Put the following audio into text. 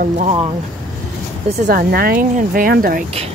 Long. This is on 9 and Van Dyke.